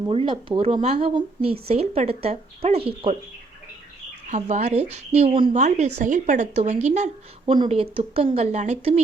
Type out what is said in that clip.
உள்ள பூர்வமாகவும் நீ செயல்படுத்த பழகிக்கொள். அவ்வாறு நீ உன் வாழ்வில் செயல்பட துவங்கினால் உன்னுடைய துக்கங்கள் அனைத்துமே.